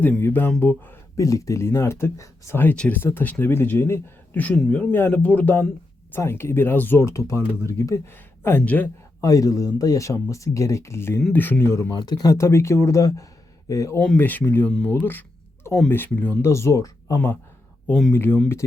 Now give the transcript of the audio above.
Dediğim gibi ben bu birlikteliğin artık saha içerisinde taşınabileceğini düşünmüyorum. Yani buradan sanki biraz zor toparlanır gibi. Bence ayrılığında yaşanması gerekliliğini düşünüyorum artık. Ha, tabii ki burada 15 milyon mu olur? 15 milyon da zor ama 10 milyon bir tek